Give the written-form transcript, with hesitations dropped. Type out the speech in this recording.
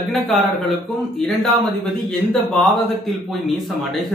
லக்னக்காரர்களுக்கும் இரண்டாம் அதிபதி எந்த பாவகத்தில் போய் நீசம் அடைகிறார்.